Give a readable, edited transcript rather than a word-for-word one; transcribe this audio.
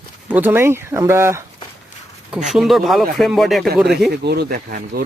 প্রথমেই আমরা খুব সুন্দর ভালো ফ্রেম বডি একটা গরু দেখি। গরু দেখান, গরু।